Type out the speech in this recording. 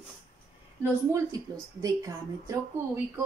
Los múltiplos decámetro cúbico